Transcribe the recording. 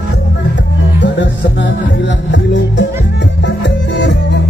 Ada senam bilang kilo.